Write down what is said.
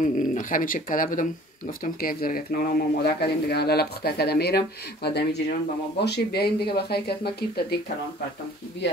خمیر چک کرده بودم، گفتم که یک ذره نان ما آماده کردیم دیگه، حالا پخته کرده می‌رم و دمی جریان با ما باشی. بیاین دیگه بخیر که ما کیت دیگ کلان پرتم. بیا.